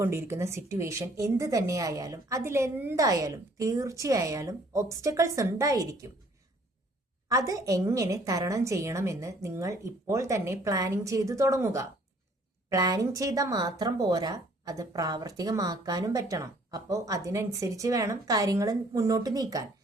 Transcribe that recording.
കൊണ്ടിരിക്കുന്ന സിറ്റുവേഷൻ എന്ത് തന്നെയായാലും അതിലെന്തായാലും തീർച്ചയായാലും ഒബ്സ്റ്റക്കിൾസ് ഉണ്ടായിരിക്കും. അത് എങ്ങനെ തരണം ചെയ്യണമെന്ന് നിങ്ങൾ ഇപ്പോൾ തന്നെ പ്ലാനിങ് ചെയ്തു തുടങ്ങുക. പ്ലാനിങ് ചെയ്താൽ മാത്രം പോരാ, അത് പ്രാവർത്തികമാക്കാനും പറ്റണം. അപ്പോൾ അതിനനുസരിച്ച് വേണം കാര്യങ്ങൾ മുന്നോട്ട് നീക്കാൻ.